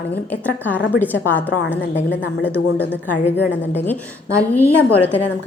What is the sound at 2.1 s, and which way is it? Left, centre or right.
Speech, left.